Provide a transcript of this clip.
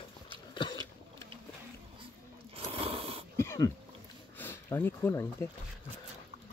아니, 그건 아닌데.